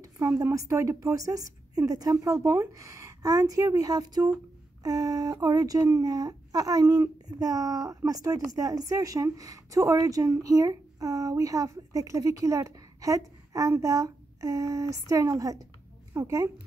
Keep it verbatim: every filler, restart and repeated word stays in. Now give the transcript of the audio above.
From the mastoid process in the temporal bone, and here we have two uh, origin, uh, I mean the mastoid is the insertion, two origin here. Uh, we have the clavicular head and the uh, sternal head, okay.